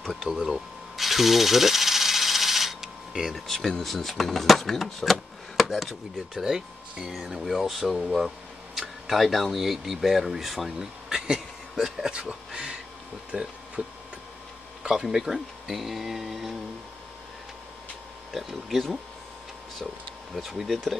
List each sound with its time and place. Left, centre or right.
0.0 s tools: centre
3.5 s speech: centre
18.3 s speech: centre
20.3 s speech: centre